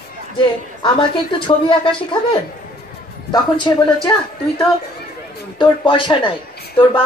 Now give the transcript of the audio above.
যে আমাকে একটু ছবি আঁকা শেখাবেন? তখন সে বলল, যা, তুই তো তোর পয়সা নাই, তোর।